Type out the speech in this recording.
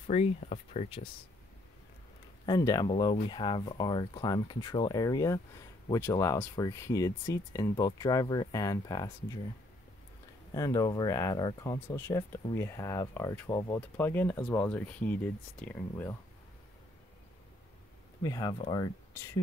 Free of purchase. And down below we have our climate control area, which allows for heated seats in both driver and passenger. And over at our console shift, we have our 12-volt plug-in as well as our heated steering wheel. We have our two